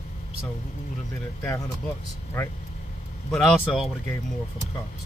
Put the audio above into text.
So we would have been at $500, right? But also I would have gave more for the car.